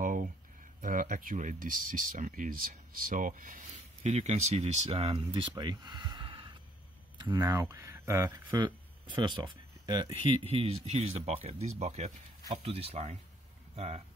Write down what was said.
How accurate this system is. So here you can see this display. Now, first off, here is the bucket. This bucket up to this line.